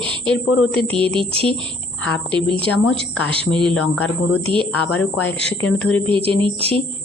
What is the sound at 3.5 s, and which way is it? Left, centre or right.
Speech, centre.